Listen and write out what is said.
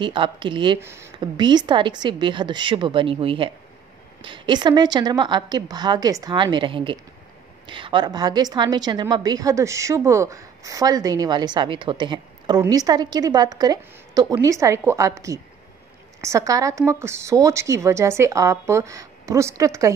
आपके लिए 20 तारीख से बेहद शुभ बनी हुई है। इस समय चंद्रमा आपके भाग्य स्थान में रहेंगे और भाग्य स्थान में चंद्रमा बेहद शुभ फल देने वाले साबित होते हैं। और 19 तारीख की यदि बात करें तो 19 तारीख को आपकी सकारात्मक सोच की वजह से आप पुरस्कृत कहीं।